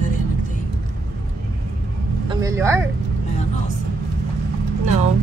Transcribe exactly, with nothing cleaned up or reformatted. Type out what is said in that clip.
Arena que tem. A melhor? É a nossa. Não.